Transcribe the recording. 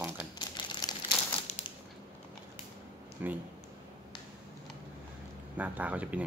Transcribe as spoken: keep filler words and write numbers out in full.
ล่องกัน นี่ หน้าตาก็จะเป็นอย่าง